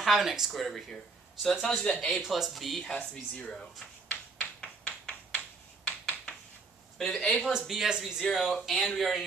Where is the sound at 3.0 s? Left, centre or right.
Centre.